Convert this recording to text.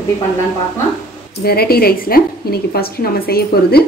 எப்படி பண்ணலான்னு பார்க்கலாம். வெரைட்டி ரைஸில் இன்றைக்கி ஃபஸ்ட்டு நம்ம செய்ய போகிறது.